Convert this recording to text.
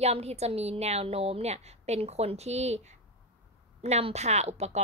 ย่อมที่จะมีแนวโน้มเนี่ยเป็นคนที่ นำพาอุปก